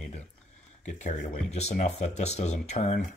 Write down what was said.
Need to get carried away. Just enough that this doesn't turn.